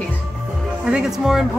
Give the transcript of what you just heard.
I think it's more important.